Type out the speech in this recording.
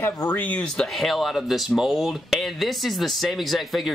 Have reused the hell out of this mold, and this is the same exact figure.